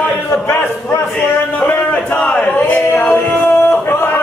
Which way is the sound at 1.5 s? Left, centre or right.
Left.